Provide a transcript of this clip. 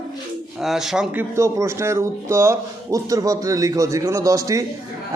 সংক্ষিপ্ত প্রশ্নের উত্তর উত্তরপত্রে লিখো, যে কোনো 10টি।